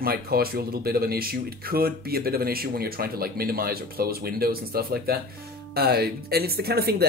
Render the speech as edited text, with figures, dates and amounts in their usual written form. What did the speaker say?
Might cause you a little bit of an issue. It could be a bit of an issue when you're trying to like minimize or close windows and stuff like that. And it's the kind of thing that